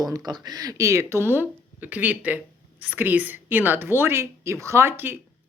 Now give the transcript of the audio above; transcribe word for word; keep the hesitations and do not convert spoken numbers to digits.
І тому квіти скрізь і на дворі, і в хаті.